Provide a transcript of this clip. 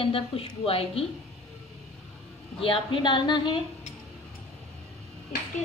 अंदर खुशबू आएगी, ये आपने डालना है। इसके।